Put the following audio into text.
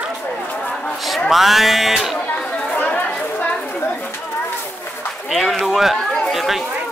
Smile. Ehu luwe, ekei.